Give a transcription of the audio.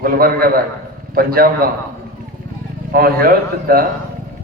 ಗುಲ್ಬರ್ಗದಾಗ, ಪಂಜಾಬ್ದ. ಅವ ಹೇಳ್ತಿದ್ದ.